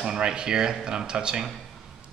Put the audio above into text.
One right here that I'm touching.